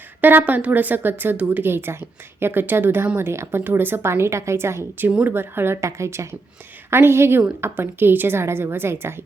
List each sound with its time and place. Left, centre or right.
0.2 s a woman's voice: right